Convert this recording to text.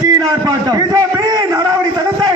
ஆர்ப்பாட்டம். பிஜேபி நடவடிக்கை.